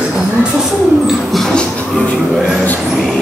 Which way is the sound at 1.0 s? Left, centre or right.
Centre.